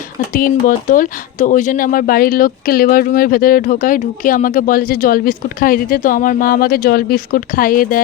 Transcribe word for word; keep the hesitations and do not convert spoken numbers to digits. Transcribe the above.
তিন বোতল। তো ওই জন্য আমার বাড়ির লোককে লেবার রুমের ভেতরে ঢোকায়, ঢুকিয়ে আমাকে বলে যে জল বিস্কুট খাইয়ে দিতে। তো আমার মা আমাকে জল বিস্কুট খাইয়ে দেয়।